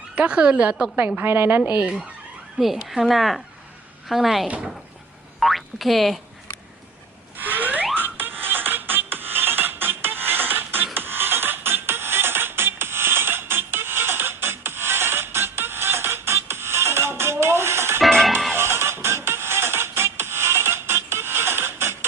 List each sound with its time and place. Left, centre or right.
0.2 s a woman's voice: right
0.9 s a woman's voice: right
1.2 s a woman's voice: right
2.6 s speech: centre
5.4 s boing: centre
7.3 s a sound: right
7.9 s music: right
18.1 s music: centre
18.5 s music: right